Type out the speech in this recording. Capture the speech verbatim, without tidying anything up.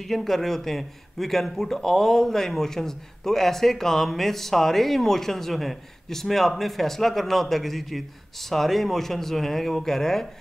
कर रहे होते हैं, we can put all the emotions। तो ऐसे काम में सारे इमोशंस जो हैं, जिसमें आपने फैसला करना होता है किसी चीज़, सारे इमोशंस जो हैं, वो कह रहा है।